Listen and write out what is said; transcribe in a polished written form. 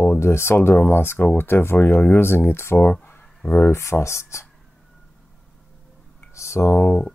the soldermask or whatever you're using it for very fast. So